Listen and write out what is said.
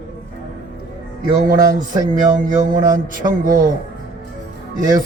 영원한 생명, 영원한 천국, 예수.